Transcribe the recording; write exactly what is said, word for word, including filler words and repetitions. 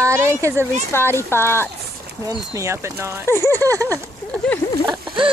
Garden because of his farty farts. Warms me up at night.